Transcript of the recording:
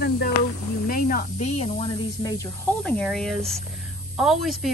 Even though you may not be in one of these major holding areas, always be